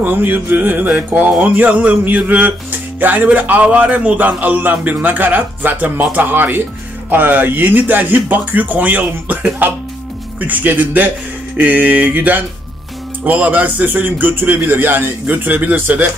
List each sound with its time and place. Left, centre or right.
0.0 s music: right